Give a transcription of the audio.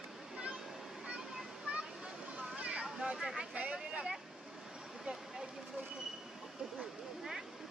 នៅចេះតែគេនេះណាចេះតែជាងដូចណា។